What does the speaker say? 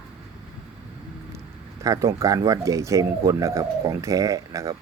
ถ้าต้องการวัดใหญ่ชัยมงคลนะครับ ของแท้นะครับ